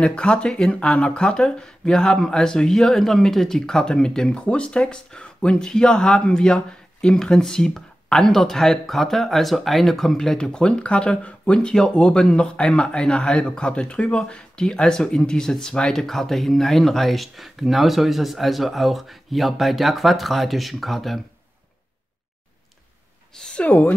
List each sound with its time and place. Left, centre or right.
0.0 s speech: centre
23.5 s speech: left